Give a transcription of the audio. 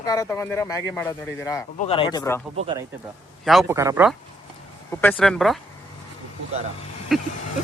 ಖಾರ ತಗೊಂಡಿರಾ? ಮ್ಯಾಗಿ ಮಾಡೋದು ನೋಡಿದೀರಾ? ಉಪ್ಪು ಖಾರ ಐತೆ ಬ್ರೋ, ಉಪ್ಪು ಖಾರ ಐತೆ ಬ್ರೋ. ಯಾವ ಉಪ್ಪು ಖಾರ ಬ್ರೋ? ಉಪ್ಪು ಹೆಸ್ರೇನ್ ಬ್ರೋ? ಉಪ್ಪು ಖಾರ.